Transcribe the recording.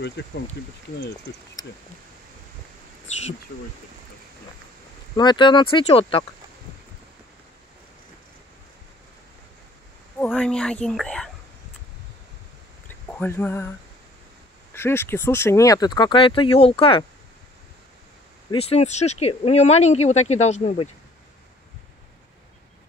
Этих вон пипочки на ней, шишечки. Ничего себе. Ну, это она цветет так. Ой, мягенькая. Прикольно. Шишки, слушай, нет, это какая-то елка. Лиственница шишки, у нее маленькие вот такие должны быть.